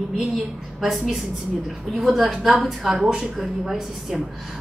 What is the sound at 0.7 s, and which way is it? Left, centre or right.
A woman's voice, centre.